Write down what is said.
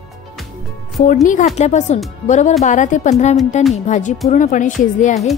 फोडणी घातल्यापासून बरोबर 12 ते 15 मिनिटांनी भाजी पूर्णपणे शिजली आहे.